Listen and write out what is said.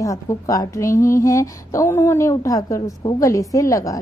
हाथ को काट रही हैं, तो उन्होंने उठाकर उसको गले से लगा।